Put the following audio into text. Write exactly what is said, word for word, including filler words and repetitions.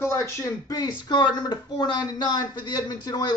Collection base card number to four ninety-nine for the Edmonton Oilers.